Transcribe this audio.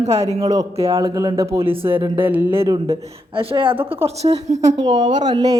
കാര്യങ്ങളും ഒക്കെ ആളുകളുണ്ട്, പോലീസുകാരുണ്ട്, എല്ലാവരും ഉണ്ട്. പക്ഷേ അതൊക്കെ കുറച്ച് ഓവറല്ലേ.